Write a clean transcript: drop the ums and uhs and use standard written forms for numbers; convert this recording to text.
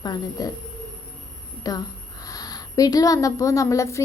ആണിത് കേട്ടോ. വീട്ടിൽ വന്നപ്പോൾ നമ്മളെ.